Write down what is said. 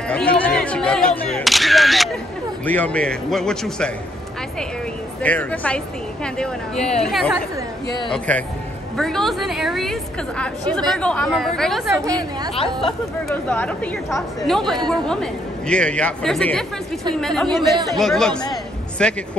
Got the drip, she got the drip. Leo man. What you say? I say Aries. They're super feisty. You can't deal with them. Yeah. You can't talk to them. Yeah. Okay. Virgos and Aries, because she's a Virgo, I'm a Virgo. Virgos are a pain in the ass. I fuck with Virgos though. I don't think you're toxic. No, but we're women. Yeah. For There's a difference between men and women. Look. Second